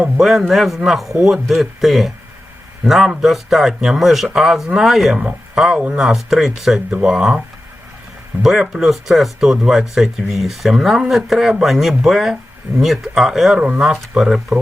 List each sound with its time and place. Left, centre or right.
0.2 s speech: centre
13.6 s speech: centre
13.8 s speech: centre